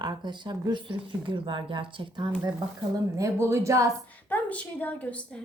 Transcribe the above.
Arkadaşlar, bir sürü figür var gerçekten ve bakalım ne bulacağız. Ben bir şey daha göstereyim.